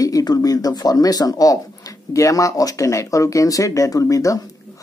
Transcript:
It will be the formation of gamma austenite, or you can say that will be the